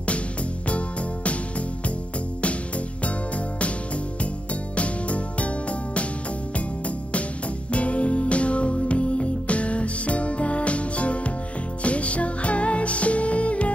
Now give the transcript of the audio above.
没有你的圣诞节，街上还是。